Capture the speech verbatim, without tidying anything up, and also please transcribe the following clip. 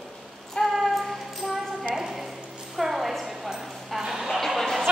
Uh, no, it's okay. It correlates with what um,